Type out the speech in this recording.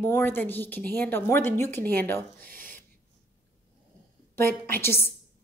More than he can handle, more than you can handle. But I just,